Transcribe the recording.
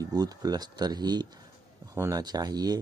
मजबूत प्लस्तर ही होना चाहिए।